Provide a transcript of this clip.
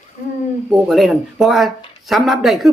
ปู่ก็เลยนั่นเพราะว่าสำหรับได้คือ